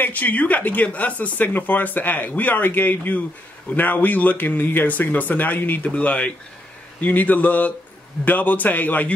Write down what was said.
You got to give us a signal for us to act. We already gave you, now we looking, you got a signal. So now you need to be like, you need to look, double take. Like you.